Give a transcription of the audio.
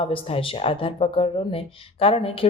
સમાવેશ થાય છે. આ ધરપકડોને કારણે.